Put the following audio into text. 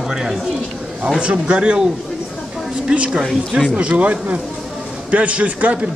Варианте. А вот чтобы горел спичка, естественно, желательно 5-6 капель.